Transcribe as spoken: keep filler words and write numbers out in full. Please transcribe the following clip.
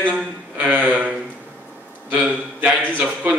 Uh, the, the ideas of